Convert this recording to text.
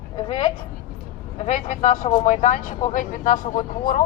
Геть, геть від нашого майданчику, геть від нашого двору.